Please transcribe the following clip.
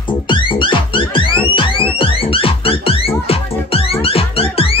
(no speech)